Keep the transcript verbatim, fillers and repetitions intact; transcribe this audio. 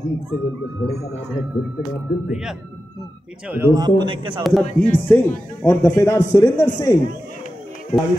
जीत सिंह, उनके घोड़े का नाम है दिल कुमार दिल। पीछे हो जाओ, आपको देख के वीर सिंह और दफेदार सुरेंद्र सिंह।